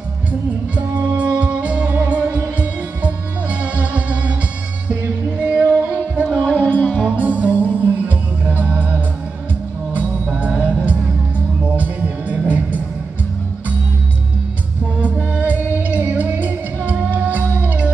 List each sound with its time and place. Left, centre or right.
0.3 s music: right
6.6 s music: left
7.2 s music: right
10.2 s music: centre
15.0 s music: right